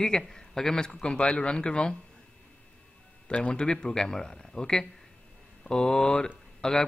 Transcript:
ठीक है, अगर मैं इसको कंपाइल और रन करवाऊँ तो I want to be programmer आ रहा है। ओके, और अगर।